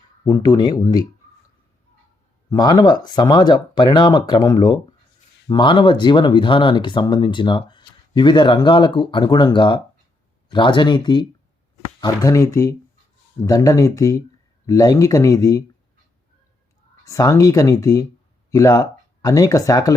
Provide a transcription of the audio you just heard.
ఉంటూనే ఉంది. మానవ సమాజ పరిణామ క్రమంలో మానవ జీవన విధానానికి సంబంధించిన వివిధ రంగాలకు అనుగుణంగా రాజనీతి, అర్ధనీతి, దండనీతి, లైంగిక నీతి, సాంఘిక నీతి ఇలా అనేక శాఖలు.